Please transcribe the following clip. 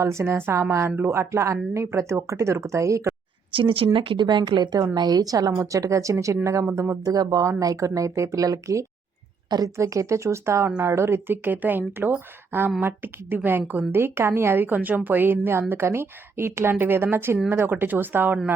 కావాల్సిన సామాన్లు అట్లా అన్ని ప్రతి ఒక్కటి దొరుకుతాయి. ఇక్కడ చిన్న చిన్న కిడ్డీ బ్యాంకులు అయితే ఉన్నాయి. చాలా ముచ్చటగా చిన్న చిన్నగా ముద్దు ముద్దుగా బాగున్నాయి కొన్ని అయితే పిల్లలకి. రిత్విక్ అయితే చూస్తా ఉన్నాడు. రిత్విక్ అయితే ఇంట్లో మట్టి కిడ్డీ బ్యాంక్ ఉంది, కానీ అది కొంచెం పోయింది. అందుకని ఇట్లాంటివి ఏదన్నా చిన్నది ఒకటి చూస్తా ఉన్నాడు.